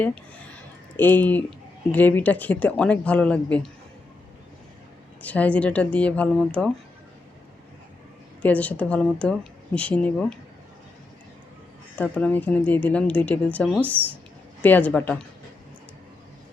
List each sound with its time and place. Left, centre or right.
0.9 s a woman's voice: centre
5.2 s speech: centre
8.4 s speech: centre
11.9 s a woman's voice: centre